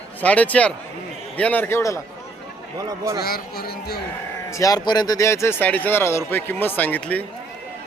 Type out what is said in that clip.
4.5 देणार केवढ्याला? बोला बोला. 4 पर्यंत द्यायचं. 4,500 रुपये किंमत सांगितली.